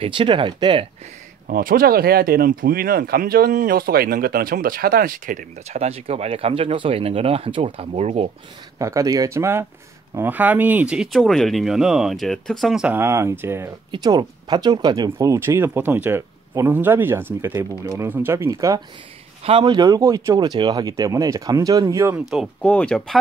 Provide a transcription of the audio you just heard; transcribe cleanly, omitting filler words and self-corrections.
배치를 할 때 조작을 해야 되는 부위는 감전 요소가 있는 것들은 전부 다 차단을 시켜야 됩니다. 차단시키고 만약 감전 요소가 있는 거는 한쪽으로 다 몰고, 아까도 이야기했지만 함이 이제 이쪽으로 열리면은 이제 특성상 이제 이쪽으로 바쪽으로까지 저희는 보통 이제 오른손잡이지 않습니까? 대부분이 오른손잡이니까 함을 열고 이쪽으로 제어하기 때문에 이제 감전 위험도 없고 이제